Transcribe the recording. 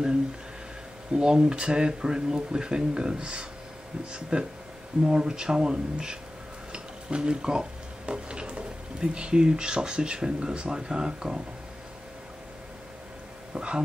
And long tapering lovely fingers. It's a bit more of a challenge when you've got big huge sausage fingers like I've got. But